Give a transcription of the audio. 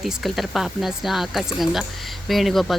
తీసుకెళ్తారు. పాపనాశనం, ఆకాశగంగా, వేణుగోపాల.